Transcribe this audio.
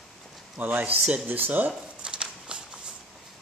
While I set this up.